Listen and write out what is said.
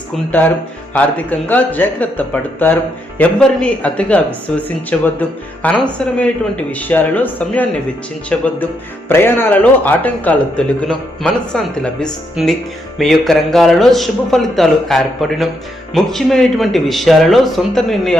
తీసుకుంటారు. ఆర్థికంగా జాగ్రత్త పడతారు. ఎవ్వరినీ అతిగా విశ్వసించవద్దు. అనవసరమైనటువంటి విషయాలలో సమయాన్ని వెచ్చించవద్దు. ప్రయాణాలలో ఆటంకాలు తొలగును. మనశ్శాంతి లభిస్తుంది. మీ యొక్క రంగాలలో శుభ ఫలితాలు ఏర్పడును. ముఖ్యమైనటువంటి విషయాలలో సొంత నిర్ణయాలు.